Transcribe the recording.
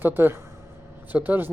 Це теж.